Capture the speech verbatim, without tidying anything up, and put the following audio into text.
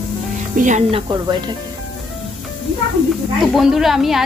আমি রান্না করবো এটাকে। তো বন্ধুরা, আমি আজ